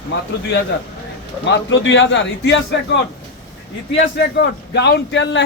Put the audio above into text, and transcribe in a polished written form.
মাত্র 2000, মাত্র 2000। ইতিহাস রেকর্ড, ইতিহাস রেকর্ড। গাউন টেল।